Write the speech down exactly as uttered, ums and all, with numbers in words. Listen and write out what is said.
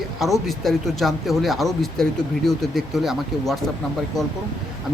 আরও বিস্তারিত জানতে হলে, আরও বিস্তারিত ভিডিওতে দেখতে হলে আমাকে হোয়াটসঅ্যাপ নাম্বারে কল করুন। আমি।